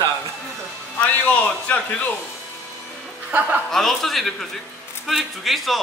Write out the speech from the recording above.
아니 이거 진짜 계속 안 없어지네 표식? 표식 두 개 있어.